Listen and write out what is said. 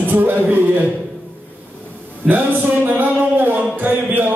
Tutu awieeɛ. Nanso nananom wɔ nkae bi a.